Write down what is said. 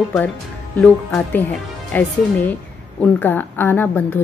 पर लोग आते हैं, ऐसे में उनका आना बंद हो।